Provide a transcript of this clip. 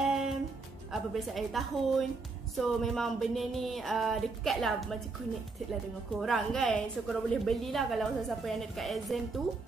Peperiksaan akhir tahun. So memang benda ni dekat lah, macam connected lah dengan korang kan. So korang boleh belilah kalau siapa-siapa yang nak dekat exam tu.